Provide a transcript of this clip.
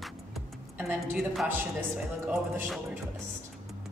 And then do the posture this way, look over the shoulder twist.